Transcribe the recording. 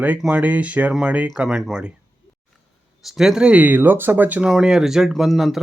Like ಮಾಡಿ, share ಮಾಡಿ, comment ಮಾಡಿ. ಸ್ನೇಹಿತರೆ, ಈ ಲೋಕಸಭಾ ಚುನಾವಣೆಯ ರಿಸಲ್ಟ್ ಬಂದ ನಂತರ.